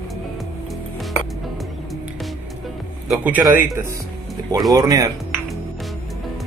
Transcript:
2 cucharaditas de polvo de hornear.